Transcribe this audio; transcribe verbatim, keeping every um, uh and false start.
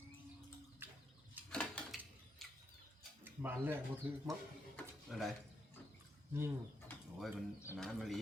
บานแรกมาถือมั้ง อะไร อืม โอ้ยมันอันนั้นมันหลี